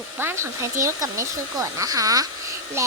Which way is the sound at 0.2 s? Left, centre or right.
Centre.